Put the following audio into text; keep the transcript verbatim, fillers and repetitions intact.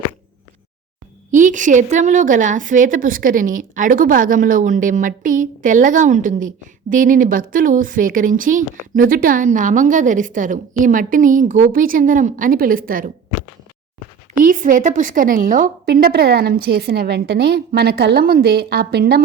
ఈ క్షేత్రంలో గల శ్వేత పుష్కరిణి అడుగు భాగంలో ఉండే మట్టి తెల్లగా ఉంటుంది. దీనిని భక్తులు స్వీకరించి నుదుట నామంగా ధరిస్తారు. ఈ మట్టిని గోపీచందనం అని పిలుస్తారు. ఈ శ్వేత పుష్కరిణిలో పిండ ప్రదానం చేసిన వెంటనే మన కళ్ళ ముందే ఆ పిండం.